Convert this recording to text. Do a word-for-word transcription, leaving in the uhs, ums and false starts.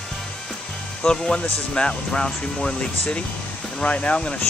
Hello everyone, this is Matt with Roundtree Moore in League City, and right now I'm going to